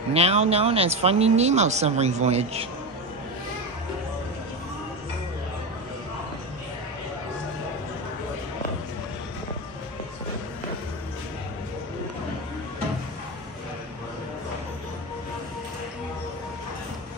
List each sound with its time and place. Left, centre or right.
0.1 s speech: centre